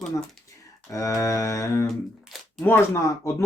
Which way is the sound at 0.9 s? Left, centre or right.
Left.